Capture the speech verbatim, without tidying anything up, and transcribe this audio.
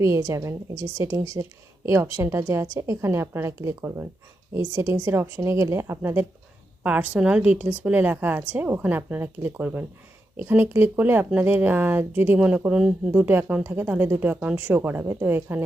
পেয়ে যাবেন। এই যে সেটিংসের এই অপশানটা যে আছে, এখানে আপনারা ক্লিক করবেন। এই সেটিংসের অপশানে গেলে আপনাদের পার্সোনাল ডিটেলস বলে লেখা আছে, ওখানে আপনারা ক্লিক করবেন। এখানে ক্লিক করলে আপনাদের যদি মনে করুন দুটো অ্যাকাউন্ট থাকে, তাহলে দুটো অ্যাকাউন্ট শো করাবে। তো এখানে।